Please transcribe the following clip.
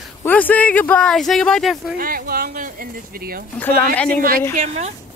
We'll say goodbye. Say goodbye, Jeffrey. All right, well, I'm going to end this video. Because I'm ending the video. Camera.